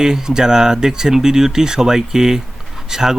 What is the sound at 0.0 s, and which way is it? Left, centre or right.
Speech, centre.